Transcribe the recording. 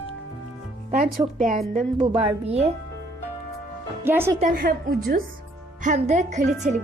Ben çok beğendim bu Barbie'yi. Gerçekten hem ucuz hem de kaliteli.